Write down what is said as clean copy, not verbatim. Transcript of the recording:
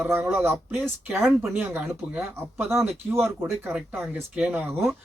தர்றாங்களோ அதை அப்படியே ஸ்கேன் பண்ணி அங்கே அனுப்புங்க. அப்போ தான் அந்த QR கோடு கரெக்டாக அங்கே ஸ்கேன் ஆகும்.